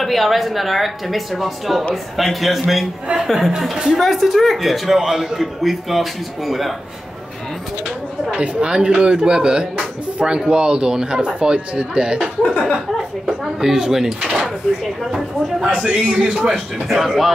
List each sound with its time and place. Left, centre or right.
0.0 s speech: centre
3.7 s a man's voice: centre
4.0 s speech: centre
8.4 s speech: right
12.9 s a man's voice: centre